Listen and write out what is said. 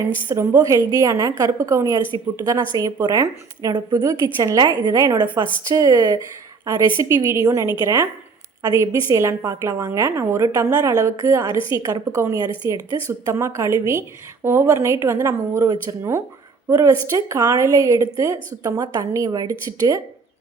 Friends, ரொம்ப ஹெல்த்தியான கருப்பு கவுனி அரிசி புட்டு தான் நான் செய்ய போகிறேன். என்னோடய புது கிச்சனில் இதுதான் என்னோடய ஃபஸ்ட்டு ரெசிபி வீடியோன்னு நினைக்கிறேன். அதை எப்படி செய்யலான்னு பார்க்கலாம் வாங்க. நான் ஒரு டம்ளர் அளவுக்கு அரிசி, கருப்பு கவுனி அரிசி எடுத்து சுத்தமாக கழுவி ஓவர் நைட் வந்து நம்ம ஊற வச்சிடணும். ஊற வச்சுட்டு காலையில் எடுத்து சுத்தமாக தண்ணியை வடிச்சிட்டு.